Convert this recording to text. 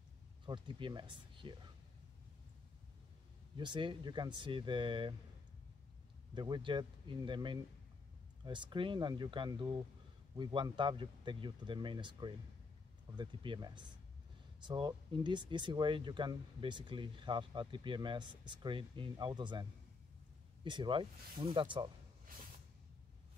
For TPMS here. You see, you can see the widget in the main screen, and you can do with one tap, you take you to the main screen of the TPMS. So in this easy way, you can basically have a TPMS screen in AutoZen. Easy, right? And that's all.